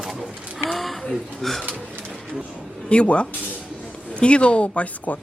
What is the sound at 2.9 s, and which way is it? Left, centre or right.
Speech, left.